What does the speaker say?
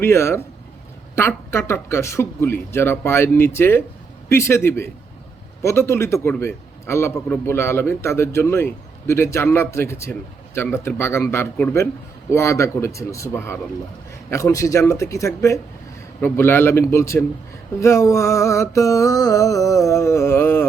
দুনিয়ার টাটকা টাটকা সুখগুলি যারা পায়ের নিচে পিষে দিবে, পদতলিত করবে, আল্লাহ পাক রব্বুল আলামিন তাদের জন্যই দুইটা জান্নাত রেখেছেন, জান্নাতের বাগান দাঁড় করবেন, ওয়াদা করেছেন। সুবহানাল্লাহ। এখন সেই জান্নাতে কি থাকবে? রব্বুল আলামিন বলছেন, যাওয়াতা।